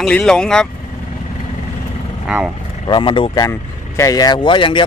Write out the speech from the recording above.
หลินหลงครับ เอาเรามาดูกันแค่แย่หัวอย่างเดียว